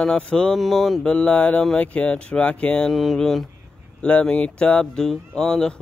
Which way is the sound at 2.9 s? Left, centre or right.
Centre.